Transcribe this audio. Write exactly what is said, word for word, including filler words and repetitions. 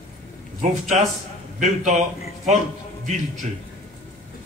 Wówczas był to Fort Wilczy.